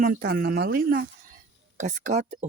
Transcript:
Монтанна малина, каскад.